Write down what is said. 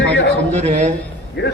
43절에.